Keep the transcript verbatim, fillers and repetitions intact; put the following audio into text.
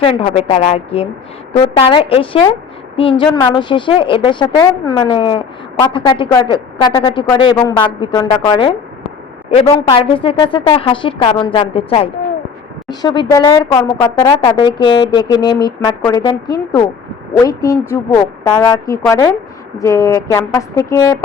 Friend হবে তারা আর কি। তো তারা এসে, তিনজন মানুষ এসে এদের সাথে মানে কথা কাটি কাটাকাটি করে এবং বাক বিতণ্ডা করে এবং পারভেজের কাছে তার হাসির কারণ জানতে চায়। বিশ্ববিদ্যালয়ের কর্মকর্তারা তাদেরকে ডেকে নিয়ে মিটমাট করে দেন, কিন্তু ওই তিন যুবক তারা কি করে যে ক্যাম্পাস থেকে।